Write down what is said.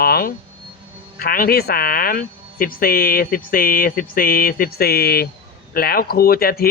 2 ครั้งที่ 3 14 14 14 14 แล้วครูจะทิ้ง